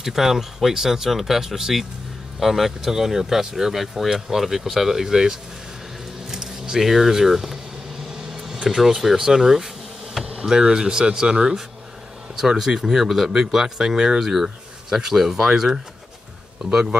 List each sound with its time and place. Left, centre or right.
0.0 s speech: centre
2.9 s speech: centre
6.8 s speech: centre
10.2 s a sound: centre
10.5 s speech: right
12.4 s speech: centre
14.3 s a sound: centre
15.1 s speech: centre
16.6 s speech: right